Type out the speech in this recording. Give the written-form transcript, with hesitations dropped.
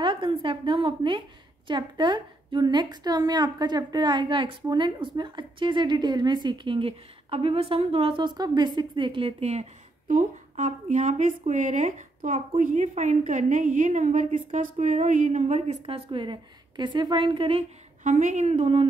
Concept हम अपने chapter जो नेक्स्ट टर्म में आपका चैप्टर आएगा एक्सपोनेंट, उसमें अच्छे से डिटेल में सीखेंगे। अभी बस हम थोड़ा सा उसका बेसिक्स देख लेते हैं। तो आप यहाँ पे स्क्वायर है तो आपको ये फाइंड करना है ये नंबर किसका स्क्वायर है और ये नंबर किसका स्क्वायर है। कैसे फाइंड करें, हमें इन दोनों